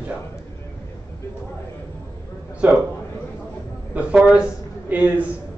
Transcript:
So, the forest is